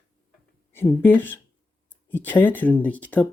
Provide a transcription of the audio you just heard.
Şimdi bir hikaye türündeki kitap.